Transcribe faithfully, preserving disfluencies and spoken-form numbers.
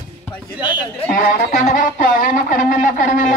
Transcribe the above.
ಎರಡು ತಂಡಗಳು ತಾವೇನು ಕಡಿಮೆ ಇಲ್ಲ, ಕಡಿಮೆ ಇಲ್ಲ.